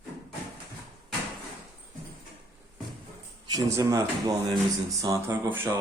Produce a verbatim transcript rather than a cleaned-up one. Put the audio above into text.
İkinci mərtəbədə olan evimizin sanitar qovşağı.